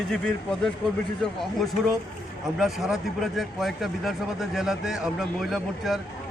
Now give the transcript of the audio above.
বিজেপির প্রদেশ কর্মসূচির অঙ্গস্বরূপ আমরা সারা ত্রিপুরা যে কয়েকটা বিধানসভাতে জেলাতে আমরা মহিলা মোর্চার।